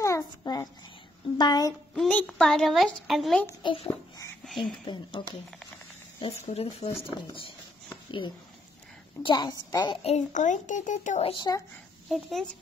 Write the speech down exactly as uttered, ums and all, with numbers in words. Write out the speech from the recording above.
Jasper by Nick Barabas and Nick Inkpen. Okay. Let's go to the first page. Look. Jasper is going to the toy shop with his